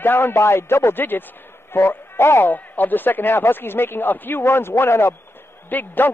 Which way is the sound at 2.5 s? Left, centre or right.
Left.